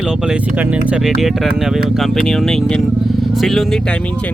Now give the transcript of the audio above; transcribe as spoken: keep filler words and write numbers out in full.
లోపల AC condenser, radiator అన్ని అవి కంపెనీ ఉన్నాయి. ఇంజన్ సిల్ ఉంది, టైమింగ్ చైన్.